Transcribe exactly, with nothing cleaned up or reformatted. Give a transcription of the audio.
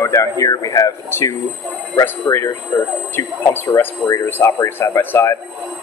Down here we have two respirators, or two pumps for respirators operating side by side.